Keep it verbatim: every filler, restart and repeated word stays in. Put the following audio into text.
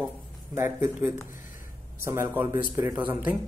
That with, with some alcohol based spirit or something.